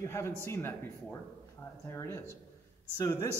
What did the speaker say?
You haven't seen that before, there it is. So this